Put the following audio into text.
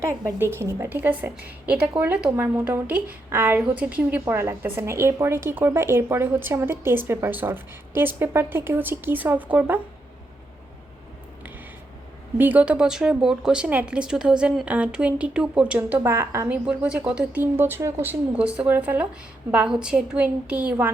একবার দেখে নিবা, ঠিক আছে? এটা করলে তোমার মোটামুটি আর হচ্ছে থিওরি পড়া লাগতেছে না। এরপরে কি করবা? এরপরে হচ্ছে আমাদের test paper solve. Test paper থেকে হচ্ছে কি সলভ করবা? বিগত বছরের board question at least 2022 পর্যন্ত, বা আমি বলবো যে গত 3 বছরের কোশ্চেন মুখস্থ করে ফেলো, বা হচ্ছে 21।